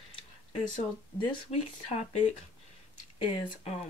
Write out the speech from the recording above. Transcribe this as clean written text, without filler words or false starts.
And so this week's topic is